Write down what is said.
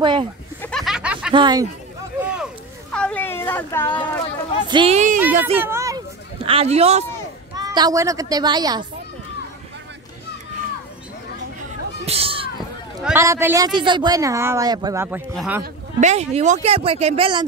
Pues. Ay. Sí, yo sí. Adiós. Está bueno que te vayas. Para pelear sí soy buena. Ah, vaya, pues va, pues. Ajá. ¿Ves? ¿Y vos qué? Pues que en vez.